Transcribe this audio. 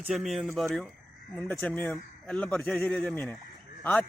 ചെമ്മീൻ എന്ന് പറയും, മുണ്ട ചെമ്മീൻ എല്ലാം പറയും, ചെറിയ ചെറിയ ചെമ്മീൻ. ആ.